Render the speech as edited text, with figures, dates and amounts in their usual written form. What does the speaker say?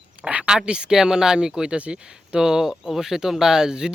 আর্টিস্টকে মানে আমি কইতাছি। তো অবশ্যই তোমরা যদি।